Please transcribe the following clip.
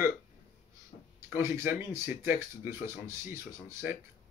Quand j'examine ces textes de 66, 67,